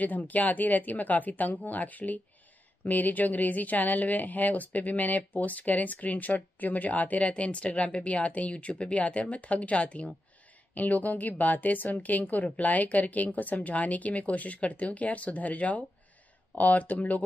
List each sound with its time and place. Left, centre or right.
0.0 s speech: left